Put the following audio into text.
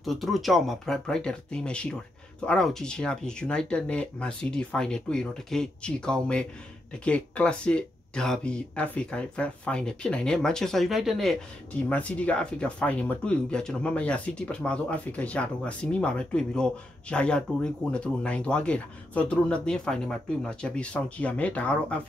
သူတို့ကြောက်မှာ Brighton အသင်းပဲရှိတော့တယ်။ဆိုအဲ့ဒါကိုကြည့်ချင်းအပြင် United နဲ့ Man City final တွေ့ရင်တော့တကယ်ကြည့်ကောင်းမဲ့တကယ် classic derby FA Cup final ဖြစ်နိုင်တယ်။ Manchester United နဲ့ဒီ Man City က FA Cup final မတွေ့ဘူးဗျ။ကျွန်တော်မှတ်မှတ်ရ City ပထမဆုံး FA Cup ရတော့က Semi မှာပဲတွေ့ပြီးတော့ Yaya Toure ကိုနဲ့သူတို့နိုင်သွားခဲ့တာ။ဆိုတော့သူတို့နှစ်သင်း final မှာတွေ့မလားချက်ပြီးစောင့်ကြည့်ရမယ်။ဒါကတော့ FA